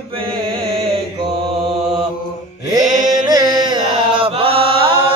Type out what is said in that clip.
Ini.